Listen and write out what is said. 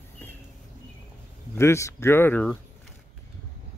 This gutter